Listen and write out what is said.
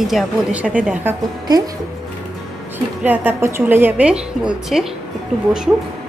যাবো ওদের সাথে দেখা করতে। শিপ্রা তারপর চলে যাবে বলছে, একটু বসুক।